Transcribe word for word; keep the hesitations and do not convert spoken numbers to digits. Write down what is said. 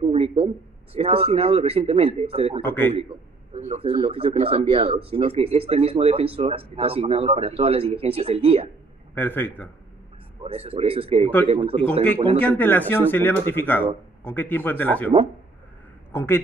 Público está asignado recientemente, este defensor Okay. público. Es el oficio que nos ha enviado, sino que este mismo defensor está asignado para todas las diligencias del día. Perfecto. Por eso es que queremos nosotros ¿Y con qué, con qué antelación se le ha notificado? ¿Con qué tiempo de antelación? ¿Cómo? ¿Con qué